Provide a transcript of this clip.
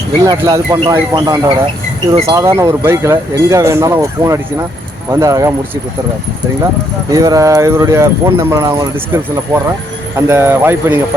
வெளிநாட்டில் அது பண்ணுறான் இது பண்ணுறான்றவர இவர் ஒரு சாதாரண ஒரு பைக்கில் எங்கே வேணாலும் ஒரு ஃபோன் அடிச்சுன்னா வந்து அழகாக முடிச்சு கொடுத்துட்றாரு. சரிங்களா? இவருடைய ஃபோன் நம்பரை நான் உங்களுக்கு டிஸ்கிரிப்ஷனில் போடுறேன். அந்த வாய்ப்பை நீங்கள்.